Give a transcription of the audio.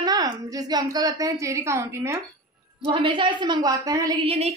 ना जिसके अंकल रहते हैं चेरी काउंटी में, वो हमेशा इससे मंगवाते हैं, लेकिन ये नहीं।